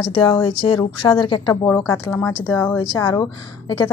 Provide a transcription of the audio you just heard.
দেওয়া হয়েছে, রূপসাদেরকে একটা বড় কাতলা মাছ দেওয়া হয়েছে, আরও।